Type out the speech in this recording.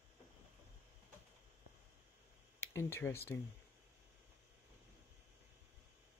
Interesting.